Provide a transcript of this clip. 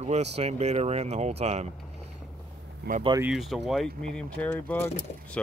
With same bait I ran the whole time. My buddy used a white medium terry bug, so.